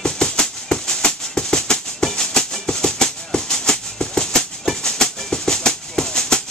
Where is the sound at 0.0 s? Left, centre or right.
Centre.